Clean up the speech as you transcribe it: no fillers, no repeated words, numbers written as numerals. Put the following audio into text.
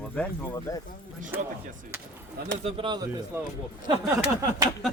Молодець, молодець. Що таке, Світ? А не забрали, то й слава Богу.